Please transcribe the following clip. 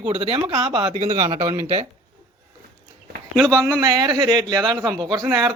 കൊടുത്തിട്ട് നമുക്ക് ആ ഭാഗത്തേക്കൊന്ന് കാണട്ടെ. 1 മിനിറ്റ്. നിങ്ങൾ വന്ന നേരെ ശരിയായിട്ടില്ല, അതാണ് സംഭവം. കുറച്ച് നേരത്തെ.